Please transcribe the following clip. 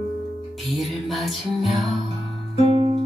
비를 맞으며.